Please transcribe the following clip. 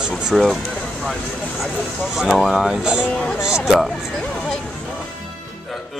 Trip, snow and ice, stuck.